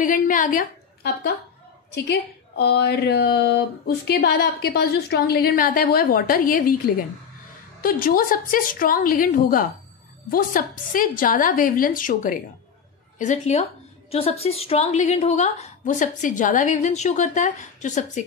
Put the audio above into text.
Ligand में आ गया आपका, ठीक है। और उसके बाद आपके पास जो स्ट्रॉन्ग लिगेंड में आता है वो है वाटर, ये वीक लिगेंड। तो जो सबसे स्ट्रॉन्ग लिगेंड होगा वो सबसे ज्यादा वेवलेंथ शो करेगा। Is it clear? जो सबसे स्ट्रॉन्ग लिगेंड होगा वो सबसे ज्यादा वेवलेंथ शो करता है, जो सबसे